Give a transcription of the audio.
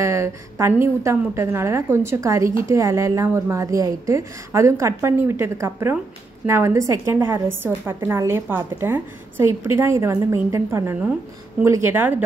தண்ணி ஊற்றாம விட்டதுனால தான் கொஞ்சம் கருகிட்டு இலையெல்லாம் ஒரு மாதிரி ஆகிட்டு, அதுவும் கட் பண்ணி விட்டதுக்கப்புறம் நான் வந்து செகண்ட் ஹார்வெஸ்ட் ஒரு 10 நாள்லேயே பார்த்துட்டேன். ஸோ இப்படி தான் இதை வந்து மெயின்டைன் பண்ணணும். உங்களுக்கு ஏதாவது